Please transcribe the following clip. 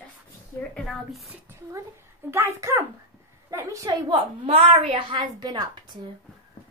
Just here, and I'll be sitting on it. And guys, come. Let me show you what Mario has been up to.